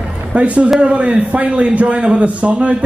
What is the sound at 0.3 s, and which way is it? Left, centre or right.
A man's voice, right.